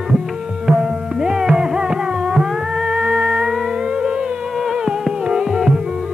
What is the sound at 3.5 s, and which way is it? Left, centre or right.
Music, centre.